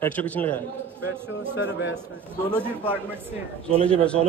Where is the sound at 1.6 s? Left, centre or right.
Left.